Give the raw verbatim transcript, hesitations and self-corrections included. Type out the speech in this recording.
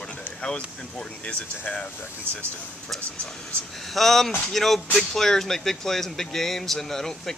Today. How important is it to have that consistent presence on your team? Um, you know, big players make big plays in big games, and I don't think